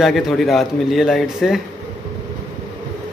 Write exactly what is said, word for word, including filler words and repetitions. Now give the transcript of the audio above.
जाके थोड़ी राहत मिली है लाइट से।